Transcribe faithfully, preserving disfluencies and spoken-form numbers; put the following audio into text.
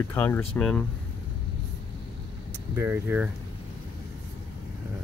Congressman buried here. Uh,